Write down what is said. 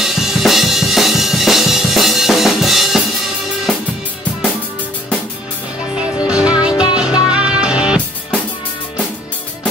出せずに泣いていた。